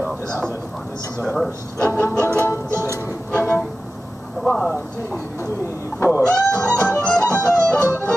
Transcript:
This is a first. Let's see. 1, 2, 3, 4.